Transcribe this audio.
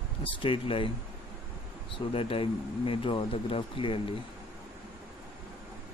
Straight line so that I may draw the graph clearly.